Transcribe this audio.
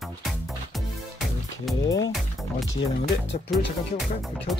이렇게 멋지게 나오는데, 자, 불 잠깐 켜볼까요? 불 켜도.